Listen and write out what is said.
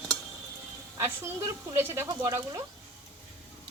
আর সুন্দর ফুলেছে দেখো বড়াগুলো।